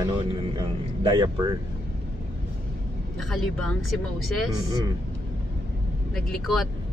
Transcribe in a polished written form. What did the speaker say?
Ano, ng diaper. Nakalibang si Moses. Naglikot.